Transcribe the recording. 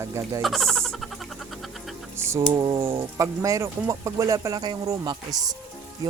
Guys. So, pag wala pala kayong Romac is